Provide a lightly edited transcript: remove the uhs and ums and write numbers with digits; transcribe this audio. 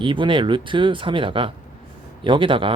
2분의 루트 3에다가 여기다가.